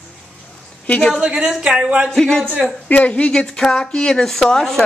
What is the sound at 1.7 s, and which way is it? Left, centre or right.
Speech, right.